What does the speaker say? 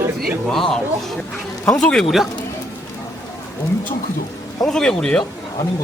와우. 황소개구리야? 엄청 크죠? 황소개구리예요? 아닌 것.